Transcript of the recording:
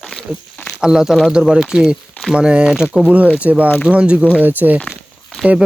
আল্লাহ তাআলার দরবারে কি মানে এটা কবুল হয়েছে বা গ্রহণযোগ্য হয়েছে। এই।